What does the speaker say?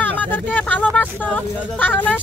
আমাদেরকে ভালোবাসতো তাহলে।